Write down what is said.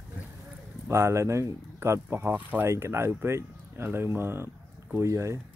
បាទឥឡូវហ្នឹងគាត់បង្ហោះខ្លែងក្តៅពេកឥឡូវមកគួយហើយ។